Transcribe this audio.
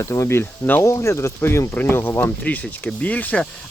Автомобіль на огляд, розповім про нього вам трішечки більше.